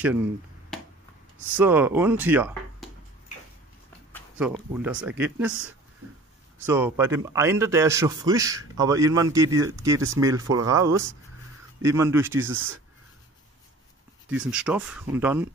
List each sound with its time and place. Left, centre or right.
0.7 s a sound: centre
1.6 s speech: centre
4.1 s speech: centre
6.6 s a man's voice: centre
12.4 s speech: right
14.3 s speech: centre